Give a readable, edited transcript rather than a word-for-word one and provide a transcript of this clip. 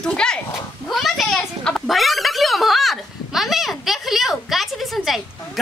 तू गए घूमे चलि गेल छै। अब भैया के देखलियो उम्हर? मम्मी देख लियो गाछ दिसन जाई।